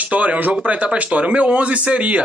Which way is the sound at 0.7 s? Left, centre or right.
Right.